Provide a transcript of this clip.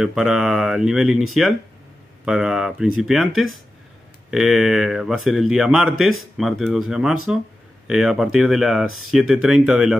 Para el nivel inicial, para principiantes, va a ser el día martes, martes 12 de marzo, a partir de las 7:30 de la